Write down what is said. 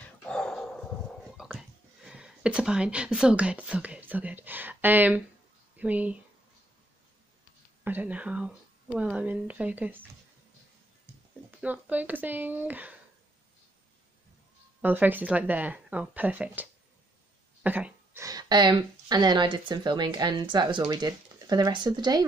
Okay. It's fine. It's all good. It's all good. It's all good. Can we... I don't know how well I'm in focus. It's not focusing. Oh, the focus is like there. Oh, perfect. Okay. And then I did some filming, and that was all we did for the rest of the day.